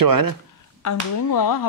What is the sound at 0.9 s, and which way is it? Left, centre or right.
Speech, left.